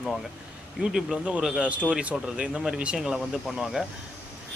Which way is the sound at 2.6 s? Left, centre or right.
Centre.